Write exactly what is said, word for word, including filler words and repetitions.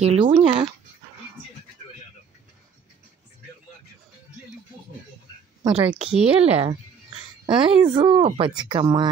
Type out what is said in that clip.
Ракелюня. Ракеля. Ай, зопочка.